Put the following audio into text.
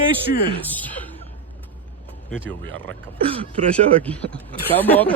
500. Ne diyor bu yarrak kafası? Tıraşa bak ya. Come on.